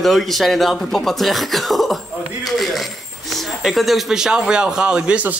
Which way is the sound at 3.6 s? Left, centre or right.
Centre.